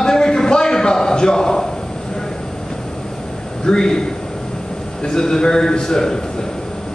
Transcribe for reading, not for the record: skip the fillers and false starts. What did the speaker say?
Then we complain about the job. Greed is a very deceptive thing.